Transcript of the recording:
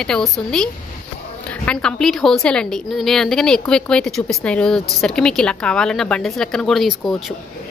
అయితే వస్తుంది. And complete wholesale అండి. నేను అందుకని ఎక్కువ ఎక్కువ అయితే చూపిస్తున్నాను ఈరోజు వచ్చేసరికి. మీకు ఇలా కావాలన్న బండిల్స్ లెక్కన కూడా తీసుకోవచ్చు.